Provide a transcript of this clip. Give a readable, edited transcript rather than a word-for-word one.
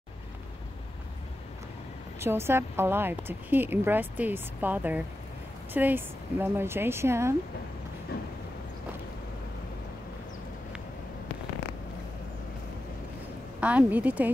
Joseph arrived. He embraced his father. Today's memorization. I'm meditating.